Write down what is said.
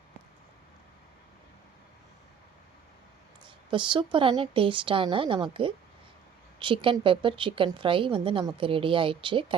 இப்போ சூப்பரான டேஸ்டான நமக்கு chicken pepper chicken fry வந்து நமக்கு ரெடி ஆயிடுச்சு.